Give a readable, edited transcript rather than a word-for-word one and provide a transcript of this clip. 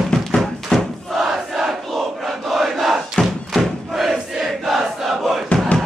Славься, клуб родной наш, мы всегда с тобой.